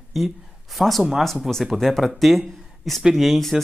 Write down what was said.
E faça o máximo que você puder para ter experiências.